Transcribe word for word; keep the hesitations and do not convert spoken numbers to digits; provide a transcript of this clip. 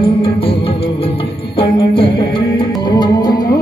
अंतर।